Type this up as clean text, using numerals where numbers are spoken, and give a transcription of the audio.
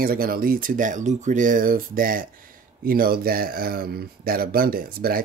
Are going to lead to that lucrative, that, you know, that abundance. But I